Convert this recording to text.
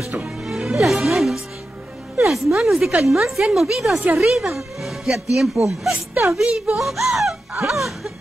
Esto. Las manos de Kalimán se han movido hacia arriba. Ya tiempo. ¡Está vivo! ¡Ah!